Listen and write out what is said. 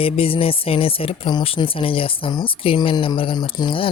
ఏ business అయినా సరే promotions అనేవి చేస్తాము. స్క్రీన్ మీద నెంబర్ కనబడుతుంది కదా.